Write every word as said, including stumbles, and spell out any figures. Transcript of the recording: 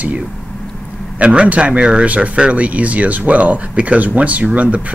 To you. And runtime errors are fairly easy as well, because once you run the